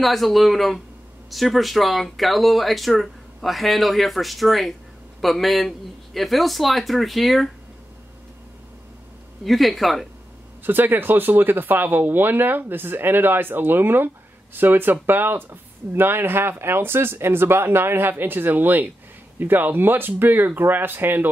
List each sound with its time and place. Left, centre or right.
0.0 s speech: centre
9.4 s speech: centre
10.6 s speech: right